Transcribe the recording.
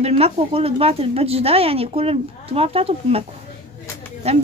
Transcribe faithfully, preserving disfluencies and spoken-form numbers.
بالمكوى كل طباعة ال badge ده، يعني كل الطباعة بتاعته بالمكوى. تمام.